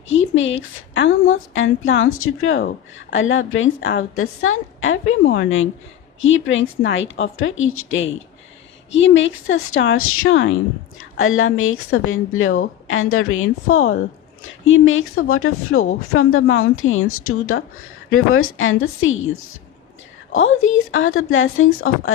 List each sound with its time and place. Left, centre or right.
0.1 s a woman's voice: left
20.3 s a woman's voice: left